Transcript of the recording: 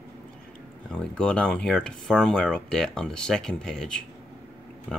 And we go down here to firmware update on the second page. Now